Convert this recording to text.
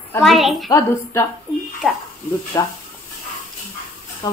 ଦୁଷ୍ଟ। ଦୁଷ୍ଟ।